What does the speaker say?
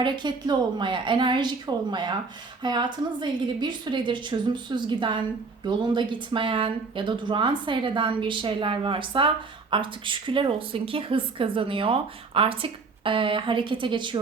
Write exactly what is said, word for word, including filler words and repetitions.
Hareketli olmaya, enerjik olmaya, hayatınızla ilgili bir süredir çözümsüz giden, yolunda gitmeyen ya da durağan seyreden bir şeyler varsa artık şükürler olsun ki hız kazanıyor. Artık e, harekete geçiyor.